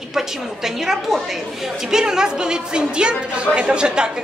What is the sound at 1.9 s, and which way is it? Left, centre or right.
A woman's voice, centre.